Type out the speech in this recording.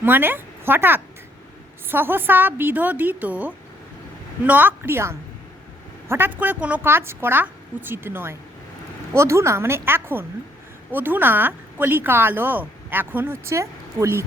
মানে হঠাৎ, সহসা বিদধিত ন ক্রিয়াম, হঠাৎ করে কোনো কাজ করা উচিত নয়। অধুনা মানে এখন, অধুনা কলিকাল, এখন হচ্ছে কলি।